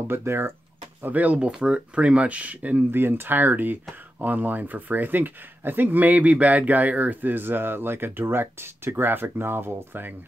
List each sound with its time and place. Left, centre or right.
0.1 s speech: right
1.0 s speech: right
3.0 s speech: right